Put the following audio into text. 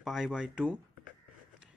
Pi by 2.